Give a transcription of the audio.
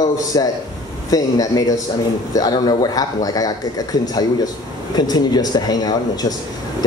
Set thing that made us, I mean, I don't know what happened. Like, I couldn't tell you. We just continued just to hang out, and it just